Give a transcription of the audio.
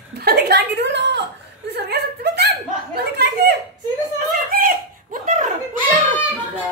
Balik lagi dulu. Suster ngesot cepetan. Balik lagi. Sini, sini. Puter. Puter.